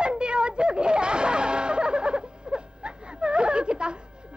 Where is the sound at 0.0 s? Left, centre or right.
Right.